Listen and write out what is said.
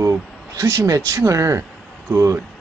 수심의 층을